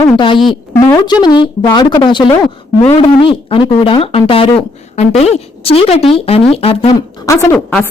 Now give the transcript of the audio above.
ఉంటాయి. మౌఢ్యమిని వాడుక భాషలో మూఢమి అని కూడా అంటారు. అంటే చీకటి అని అర్థం. అసలు.